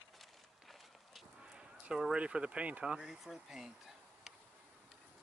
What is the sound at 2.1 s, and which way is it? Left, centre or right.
Speech, right.